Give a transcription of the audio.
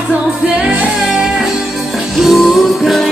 Danser.